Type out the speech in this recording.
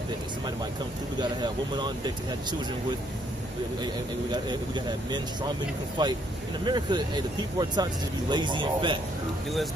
That somebody might come through. We gotta have women on deck to have children with. We gotta have men, strong men who can fight. In America, hey, the people are taught to just be lazy and fat. Do as